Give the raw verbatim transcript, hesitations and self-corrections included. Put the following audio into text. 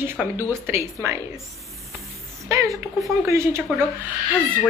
A gente come duas, três, mas... É, eu já tô com fome, que hoje a gente acordou às oito.